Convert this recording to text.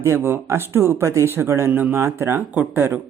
ಸಾಧ್ಯವೋ ಅಷ್ಟು ಉಪದೇಶಗಳನ್ನು ಮಾತ್ರ ಕೊಟ್ಟರು.